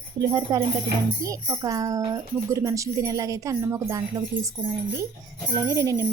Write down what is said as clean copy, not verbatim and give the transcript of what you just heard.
పులిహోర తాలింపు పెట్టడానికి ఒక ముగ్గురు మనుషులు తినేలాగైతే అన్నం ఒక దాంట్లోకి తీసుకున్నానండి. అలానే 2 నిమ్మ.